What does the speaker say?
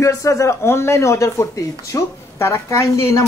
ভিউয়ার্সরা যারা অনলাইনে অর্ডার করতে ইচ্ছুক তারা কাইন্ডলি এই